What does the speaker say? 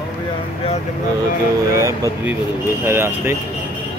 जो है बदबू बदबू सारे रास्ते।